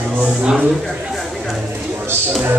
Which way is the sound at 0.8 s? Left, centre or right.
Centre.